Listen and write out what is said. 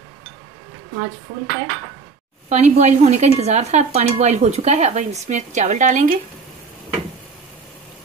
आँच फुल है। पानी बॉईल होने का इंतज़ार था, पानी बॉईल हो चुका है। अब इसमें चावल डालेंगे।